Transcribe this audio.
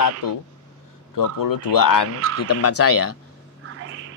22-an di tempat saya.